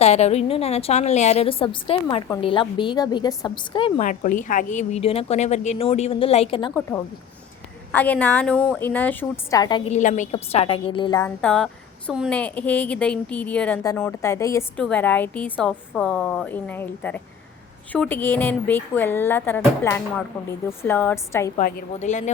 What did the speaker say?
ಇರೋರು ಇನ್ನೂ ನನ್ನ ಚಾನಲ್ನ ಯಾರ್ಯಾರು ಸಬ್ಸ್ಕ್ರೈಬ್ ಮಾಡ್ಕೊಂಡಿಲ್ಲ, ಬೇಗ ಬೇಗ ಸಬ್ಸ್ಕ್ರೈಬ್ ಮಾಡ್ಕೊಳ್ಳಿ. ಹಾಗೆ ವಿಡಿಯೋನ ಕೊನೆವರೆಗೆ ನೋಡಿ ಒಂದು ಲೈಕನ್ನು ಕೊಟ್ಟು ಹೋಗಿ. ಹಾಗೆ ನಾನು ಇನ್ನೂ ಶೂಟ್ ಸ್ಟಾರ್ಟ್ ಆಗಿರಲಿಲ್ಲ, ಮೇಕಪ್ ಸ್ಟಾರ್ಟ್ ಆಗಿರಲಿಲ್ಲ ಅಂತ ಸುಮ್ಮನೆ ಹೇಗಿದೆ ಇಂಟೀರಿಯರ್ ಅಂತ ನೋಡ್ತಾ ಇದ್ದೆ. ಎಷ್ಟು ವೆರೈಟೀಸ್ ಆಫ್ ಏನು ಹೇಳ್ತಾರೆ, ಶೂಟಿಗೆ ಏನೇನು ಬೇಕು ಎಲ್ಲ ಥರದ್ದು ಪ್ಲ್ಯಾನ್ ಮಾಡ್ಕೊಂಡಿದ್ದು. ಫ್ಲವರ್ಸ್ ಟೈಪ್ ಆಗಿರ್ಬೋದು, ಇಲ್ಲಾಂದರೆ.